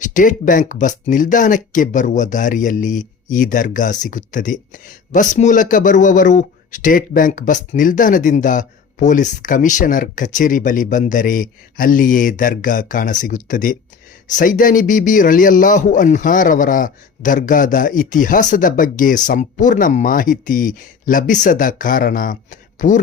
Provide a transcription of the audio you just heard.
State bank bus ನಿಲ್ದಾಣಕ್ಕೆ ಬರುವ ದಾರಿಯಲ್ಲಿ ಈ ದರ್ಗಾ ಸಿಗುತ್ತದೆ. ಬಸ್ ಮೂಲಕ ಬರುವವರು state bank bus ನಿಲ್ದಾಣದಿಂದ ಪೊಲೀಸ್ ಕಮಿಷನರ್ ಕಚೇರಿ ಬಳಿ ಬಂದರೆ ಅಲ್ಲಿಯೇ ದರ್ಗಾ ಕಾಣಸಿಗುತ್ತದೆ. ಸೈದಾನಿ ಬೀಬಿ ರಲಿಯಲ್ಲಾಹು ಅನ್ಹಾರವರ ದರ್ಗಾದ ಇತಿಹಾಸದ ಬಗ್ಗೆ ಸಂಪೂರ್ಣ ಮಾಹಿತಿ ಲಭಿಸದ ಕಾರಣ ಪೂರ್ಣ.